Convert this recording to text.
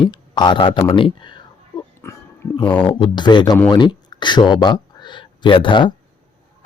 ఆరాటమని, ఉద్వేగము అని, క్షోభ, వ్యధ.